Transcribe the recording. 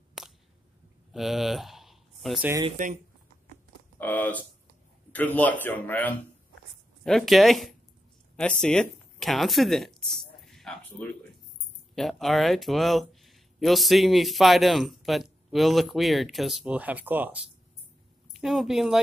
Want to say anything? Good luck, young man. Okay. I see it. Confidence. Absolutely. Yeah, alright, well, you'll see me fight him, but we'll look weird because we'll have claws. And we'll be in like.